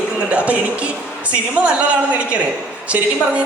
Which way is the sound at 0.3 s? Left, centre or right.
Centre.